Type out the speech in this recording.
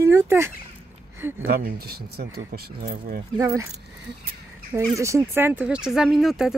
Minutę. Dam im 10 centów, bo się denerwuję. Dobra. Daj im 10 centów jeszcze za minutę.